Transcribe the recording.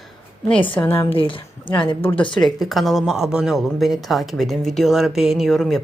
Neyse, önemli değil. Yani burada sürekli kanalıma abone olun, beni takip edin, videolara beğeni, yorum yapın.